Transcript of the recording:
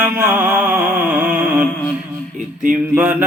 আমার এতিম।